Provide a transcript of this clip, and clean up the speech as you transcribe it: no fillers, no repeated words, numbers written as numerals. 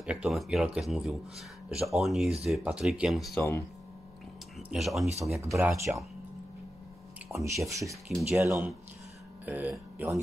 Jak Tomek Irokez mówił, że oni z Patrykiem są, że oni są jak bracia. Oni się wszystkim dzielą i oni